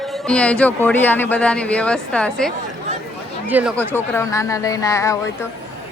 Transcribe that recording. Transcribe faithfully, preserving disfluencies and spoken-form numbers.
અહીંયા જો ઘોડિયાની બધાની વ્યવસ્થા છે, જે લોકો છોકરાઓ નાના લઈને આવ્યા હોય તો.